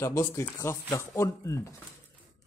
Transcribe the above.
Der Muskelkraft nach unten.